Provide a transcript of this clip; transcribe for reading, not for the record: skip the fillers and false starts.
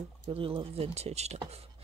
Really love vintage stuff.